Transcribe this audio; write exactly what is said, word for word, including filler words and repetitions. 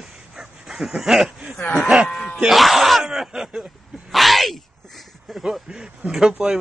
Ah! Hey! Go play.